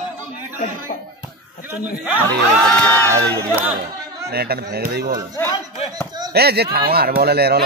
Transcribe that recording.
अरे बढ़िया, बढ़िया, बढ़िया। नेटन फेंक दी बॉल। ए, जे खावा हर बॉल ले रहा।